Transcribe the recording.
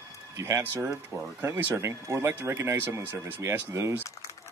If you have served or are currently serving or would like to recognize someone's service, we ask those.